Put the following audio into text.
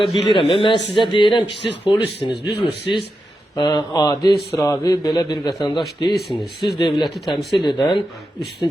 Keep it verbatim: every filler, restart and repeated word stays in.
Bilirəm. Mən sizə deyirəm ki, siz polissiniz, düzmü? Siz ə, adi, sıravi belə bir vətəndaş deyilsiniz. Siz dövləti təmsil edən üstün.